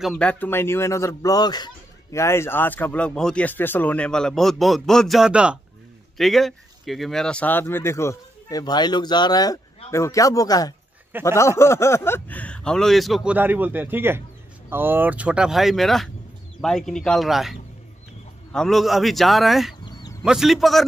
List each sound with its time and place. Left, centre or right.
0.0 s speech: centre
19.8 s a sound: centre
20.2 s speech: centre